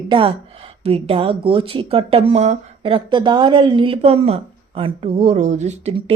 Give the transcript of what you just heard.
బిడ్డ బిడ్డ గోచి కట్టమ్మ, రక్తదారలు నిలుపమ్మ అంటూ రోదిస్తుంటే.